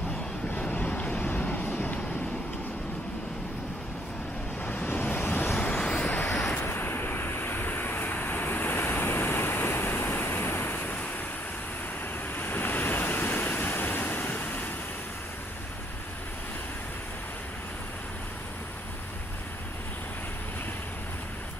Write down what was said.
(no speech)